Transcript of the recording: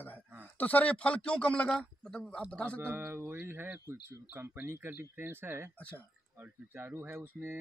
लगा है। हाँ। तो सर ये फल क्यों कम लगा, मतलब आप बता सकते हैं? वही है, कुछ कंपनी का डिफरेंस है। अच्छा। और जो चारू है उसमें।